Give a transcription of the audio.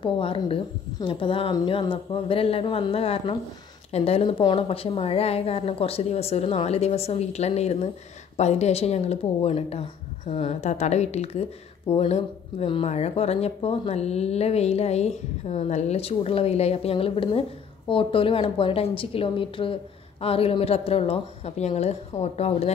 പോവാറുണ്ട്. അപ്പോൾ അത് അമ്നു വന്നപ്പോൾ ഇവരെല്ലാവരും വന്ന കാരണം എന്തായാലും ഒന്ന് പോകണം. പക്ഷേ മഴ ആയ കാരണം കുറച്ച് ദിവസം, ഒരു 4 ദിവസം വീട്ടിൽ തന്നെ ഇരുന്ന്. അപ്പോൾ അതിന്റെ ശേഷം ഞങ്ങൾ പോവുകയാണ് കേട്ടോ, താത്താടെ വീട്ടിലേക്ക് പോവാണ്. മഴ കുറഞ്ഞപ്പോൾ നല്ല വെയിലായി, നല്ല ചൂടുള്ള വെയിലായി. അപ്പോൾ ഞങ്ങൾ ഇവിടുന്ന് ഓട്ടോയിൽ വേണം പോകാൻ, ഒരു 5 കിലോമീറ്റർ 6 കിലോമീറ്റർ അത്രേ ഉള്ളൂ. അപ്പോൾ ഞങ്ങൾ ഓട്ടോ അവിടുന്ന്.